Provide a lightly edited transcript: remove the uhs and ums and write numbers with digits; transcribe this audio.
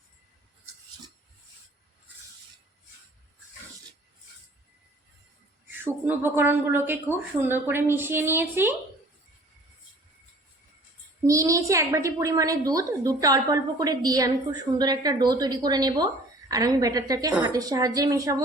শুকনো উপকরণগুলোকে খুব সুন্দর করে মিশিয়ে নিয়েছি। নিয়ে নিয়েছি এক বাটি পরিমাণে দুধ। দুধটা অল্প অল্প করে দিয়ে আমি খুব সুন্দর একটা ডো তৈরি করে নেব। আর আমি ব্যাটারটাকে হাতের সাহায্যে মেশাবো।